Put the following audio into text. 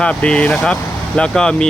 าพดีนะครับ แล้วก็มี